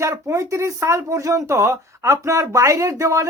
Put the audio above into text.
2035 সাল পর্যন্ত আপনার বাইরের দেওয়ালে।